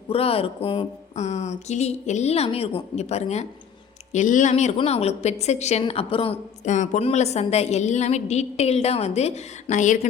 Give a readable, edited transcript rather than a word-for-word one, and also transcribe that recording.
புறா இருக்கும், கிளி எல்லாமே இருக்கும். இங்கே பாருங்கள், எல்லாமே இருக்கும். நான் உங்களுக்கு பெட் செக்ஷன், அப்புறம் பொன்மலை சந்தை எல்லாமே டீட்டெயில்டாக வந்து நான் ஏற்கனவே.